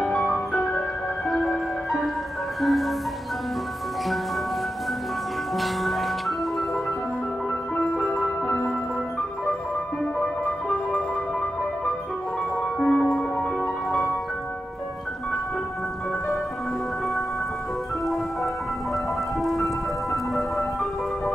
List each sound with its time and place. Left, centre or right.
0.0 s music: centre
5.6 s music: centre
10.2 s music: centre
12.7 s music: centre
19.4 s music: centre